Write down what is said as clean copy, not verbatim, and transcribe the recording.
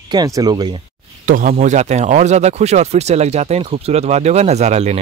Cancel हो गई हैं। तो हम हो जाते हैं और ज़्यादा खुश और फिर से लग जाते हैं इन खूबसूरत वादियों का नज़ारा लेने।